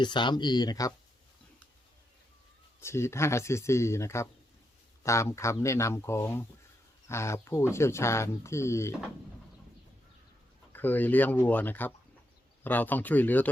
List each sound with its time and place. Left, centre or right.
0.0 s speech: centre
2.8 s speech: centre
10.7 s speech: centre